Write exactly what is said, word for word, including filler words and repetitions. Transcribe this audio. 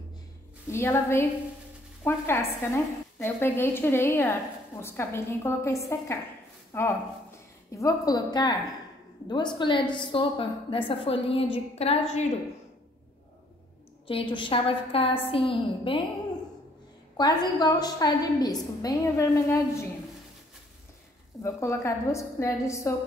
E ela veio com a casca, né? Daí eu peguei e tirei a, os cabelinhos e coloquei secar, ó. E vou colocar duas colheres de sopa dessa folhinha de crajiru. Gente, o chá vai ficar assim, bem, quase igual o chá de hibisco, bem avermelhadinho. Vou colocar duas colheres de sopa.